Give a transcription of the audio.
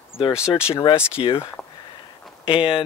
Their search and rescue. And